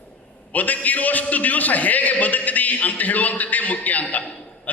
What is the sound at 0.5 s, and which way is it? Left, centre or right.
A man's voice, left.